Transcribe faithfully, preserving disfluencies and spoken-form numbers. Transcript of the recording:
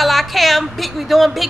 La Cam, big, we doing big.